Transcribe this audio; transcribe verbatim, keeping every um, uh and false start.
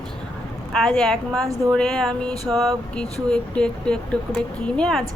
আজ এক মাস ধরে আমি সব কিছু একটু একটু একটু করে কিনে আজ।